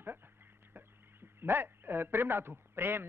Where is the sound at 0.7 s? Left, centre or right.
Right.